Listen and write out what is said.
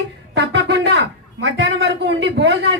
తప్పకుండా మధ్యాహ్నం వరకు ఉండి భోజనాలు.